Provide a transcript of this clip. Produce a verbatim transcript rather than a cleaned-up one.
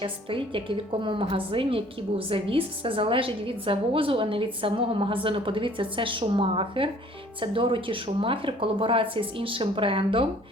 Щастить, як і в якому магазині, який був завіз, все залежить від завозу, а не від самого магазину. Подивіться, це Шумахер, це Дороті Шумахер в колаборації з іншим брендом.